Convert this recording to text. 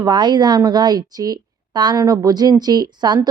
వాయిదాముగా ఇచ్చి తానును భుజించి.